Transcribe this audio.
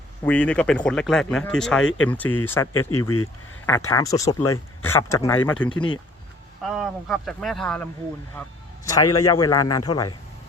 วีนี่ก็เป็นคนแรก ๆ นะ ที่ใช้ MG ZS EV อาจถามสด ๆ เลย ขับจากไหนมาถึงที่นี่ ผมขับจากแม่ทาลำพูนครับ ใช้ระยะเวลานานเท่าไหร่